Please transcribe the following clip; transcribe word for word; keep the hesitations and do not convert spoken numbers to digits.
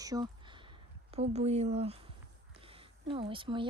Що побило. Ну, ось моя.